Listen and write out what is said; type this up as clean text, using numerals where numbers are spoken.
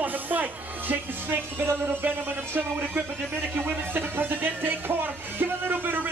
On the mic, Jake the Snake, spit a little venom, and I'm chilling with a grip of Dominican women sipping Presidente Carter. Give a little bit of.